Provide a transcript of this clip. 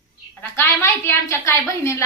आता काय माहिती आमच्या काय बहिणीला.